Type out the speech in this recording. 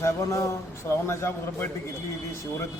साहेबांना श्रावणाच्या अगोदर बैठक घेतली होती. शिवरात्री.